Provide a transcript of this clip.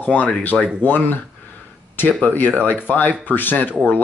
Quantities, like one tip of, like 5% or